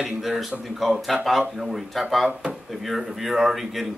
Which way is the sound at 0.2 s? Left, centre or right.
Centre.